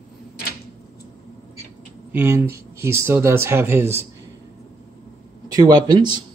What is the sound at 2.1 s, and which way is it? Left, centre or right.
Speech, centre.